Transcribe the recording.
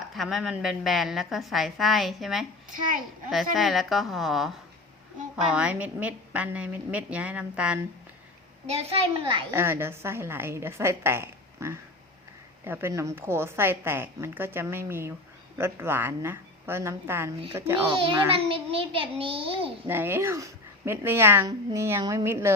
ทำให้มันแบนๆแล้วก็ใส่ไส้ใช่ไหม ใช่ ใส่ไส้แล้วก็ห่อ น้อง ห่อให้มิดๆปั้นให้มิดๆอย่าให้น้ำตาล เดี๋ยวไส้มันไหล เออเดี๋ยวไส้ไหลเดี๋ยวไส้แตกนะ เดี๋ยวเป็นขนมโคไส้แตกมันก็จะไม่มีรสหวานนะ เพราะน้ำตาลมันก็จะออกมา นี่ให้มันมิดๆแบบนี้ ไหน มิดหรือยัง นี่ยังไม่มิดเลย